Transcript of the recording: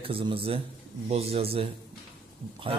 Kızımızı Bozyazı.